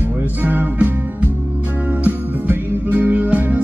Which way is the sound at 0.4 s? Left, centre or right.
Right.